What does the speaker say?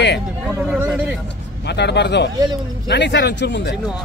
ಮಾತಾಡಬಾರ್ದು. ನಾನಿ ಸರ್ ಒಂಚೂರು ಮುಂದೆ.